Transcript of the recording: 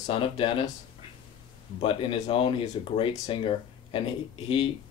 Son of Dennis, but in his own, he's a great singer, and he